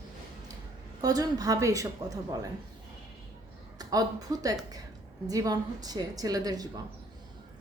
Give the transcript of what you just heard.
কজন ভাবে এসব কথা বলেন? অদ্ভুত এক জীবন হচ্ছে ছেলেদের জীবন।